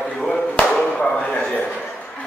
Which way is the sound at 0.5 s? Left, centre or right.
Centre.